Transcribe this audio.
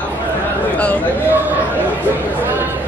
Oh.